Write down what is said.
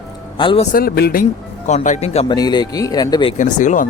Al Wasl building contracting കമ്പനിയിലേക്ക് രണ്ട് വേക്കൻസികൾ.